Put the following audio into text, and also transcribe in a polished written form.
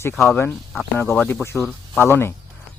খাওয়াবেন আপনার গবাদি পশুর পালনে।